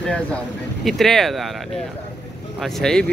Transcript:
3000 روپے۔ یہ 3000 آلی ہے۔ اچھا، یہ بھی۔